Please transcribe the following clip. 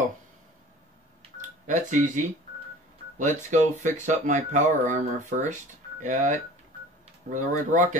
That's easy. Let's go fix up my power armor first at the Red Rocket.